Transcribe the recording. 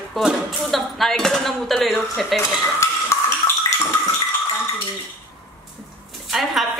చూద్దాం, నా దగ్గర ఉన్న మూతలో ఏదో ఒకటి సెట్ అయిపోతుంది. I'm happy.